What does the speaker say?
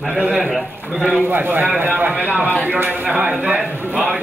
உயிரோட இருந்த காலத்துல.